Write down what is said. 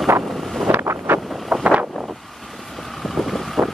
(no speech)